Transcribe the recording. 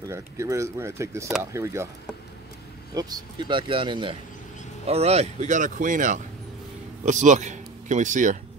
We're going to get rid of, we're going to take this out. Here we go. Oops, get back down in there. All right, we got our queen out. Let's look. Can we see her?